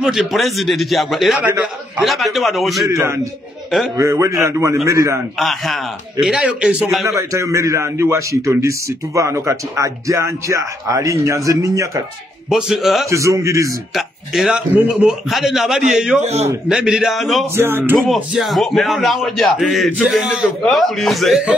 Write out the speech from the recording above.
Nti President Kyagulanyi era abadde wano Washington. Maryland. Maryland wano Maryland. Aha. Era yo ensonga yonna bayitayo Maryland, Washington DC. Tuva wano kati ajja nkya alinnya, nze nninnya kati. Bosi, kizungirizi. Era kale nabali eyo n'emiriraano mukulu nawoja. Tugende tukulinze.